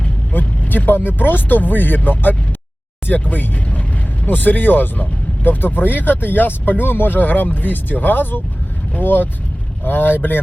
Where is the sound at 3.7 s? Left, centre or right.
Left.